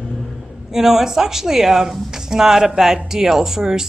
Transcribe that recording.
You know, it's actually not a bad deal for